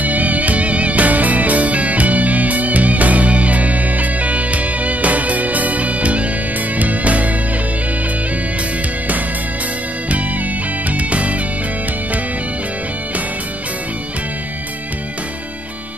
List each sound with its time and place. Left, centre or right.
0.0 s music: right
10.9 s music: right